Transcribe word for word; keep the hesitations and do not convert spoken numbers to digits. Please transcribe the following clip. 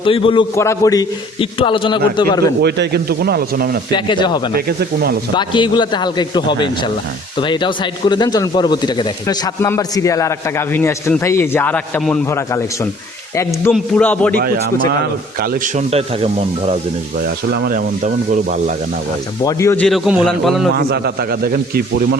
যতই বলুক কড়াকড়ি, একটু আলোচনা করতে পারবেন। ওইটাই কিন্তু কোনো আলোচনা হবে না, প্যাকেজে হবে না। প্যাকেজে কোনো আলোচনা। বাকি এইগুলাতে হালকা একটু হবে ইনশাল্লাহ। তো ভাই এটাও সাইড করে দেন, চলেন পরবর্তীটাকে দেখেন। সাত নাম্বার সিরিয়াল আর একটা গাভী নিয়ে আসলেন ভাই, এই যে আর একটা মন ভরা কালেকশন, একদম পুরা বডি কুচকুচে কালো। আমার কালেকশনটাই থাকে মন ভরা জিনিস ভাই। আসলে আমার এমন তেমন গরু ভাল লাগে না ভাই। আচ্ছা, বডিও যেরকম উলান পালানো, মাজাটা টাকা দেখেন কি পরিমাণ।